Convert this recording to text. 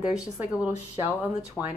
There's just like a little shell on the twine.